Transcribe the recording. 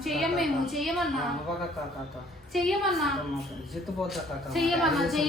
చెయ్యం మేము, చెయ్యమన్నా. చెయ్యమన్నా. చెయ్యమన్నా.